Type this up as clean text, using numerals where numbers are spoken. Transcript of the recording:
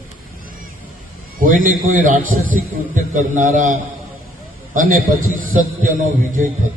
કોઈને કોઈ રાક્ષસી કૃત્ય કરનારા અને પછી સત્યનો વિજય થતો.